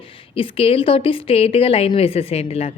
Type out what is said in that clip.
ఈ స్కేల్ తోటి స్ట్రేట్గా లైన్ వేసేసేయండి ఇలాగా.